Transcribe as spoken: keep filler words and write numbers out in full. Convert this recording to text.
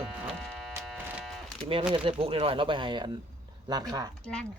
เอา ที่แม่เราจะใส่ปุกน้อยๆเราไปให้อันร้านค้า ร้าน